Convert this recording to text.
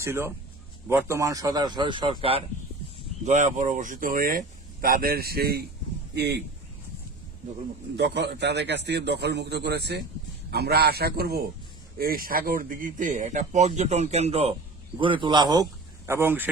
ছিল। বর্তমান সদস্য সরকার দয়া পরবশিত হয়ে তাদের সেই দখল তাদের কাছ থেকে দখলমুক্ত করেছে। আমরা আশা করব এই সাগর দিঘিতে একটা পর্যটন কেন্দ্র গড়ে তোলা হোক এবং।